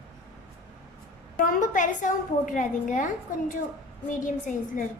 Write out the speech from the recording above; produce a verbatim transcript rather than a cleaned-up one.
ரொம்ப பெருசாகவும் போட்டுறாதீங்க, கொஞ்சம் மீடியம் சைஸில் இருக்கும்.